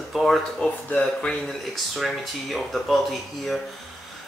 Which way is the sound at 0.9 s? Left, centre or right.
Centre.